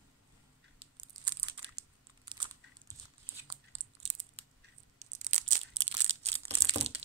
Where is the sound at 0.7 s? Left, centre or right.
Centre.